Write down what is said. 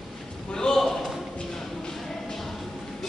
Moi o.